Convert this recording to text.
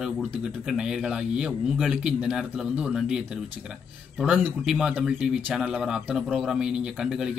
கொடுத்துக்கிட்டு இருக்க நேயர்களாகிய உங்களுக்கு இந்த நேரத்தில் வந்து ஒரு நன்றியை தெரிவிச்சுக்கிறேன். தொடர்ந்து குட்டிமா தமிழ் டிவி சேனலில் வர அத்தனை ப்ரோக்ராமையும் நீங்கள் கண்டுகளிக்க.